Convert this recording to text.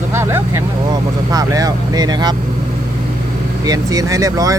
สภาพแล้วแข็งแล้ว โอ้หมดสภาพแล้วนี่นะครับ เปลี่ยนซีลให้เรียบร้อย